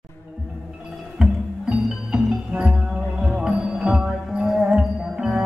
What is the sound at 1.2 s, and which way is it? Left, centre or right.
Music, centre.